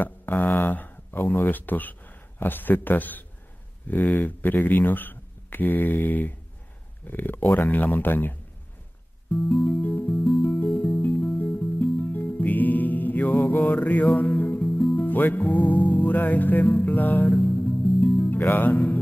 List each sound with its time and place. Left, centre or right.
0.0 s speech: left
9.5 s music: centre
9.8 s speech: left
10.4 s music: left
15.0 s speech: left
17.6 s music: centre